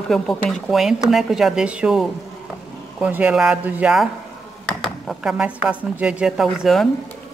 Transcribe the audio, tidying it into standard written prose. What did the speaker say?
Coloquei um pouquinho de coentro, né? Que eu já deixo congelado já, pra ficar mais fácil no dia a dia tá usando.